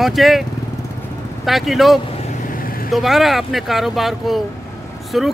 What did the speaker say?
पहुँचे, ताकि लोग दोबारा अपने कारोबार को शुरू।